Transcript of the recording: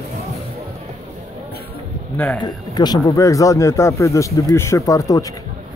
Ne. Kakšen pobeg zadnje etape, da dobiš še par točk?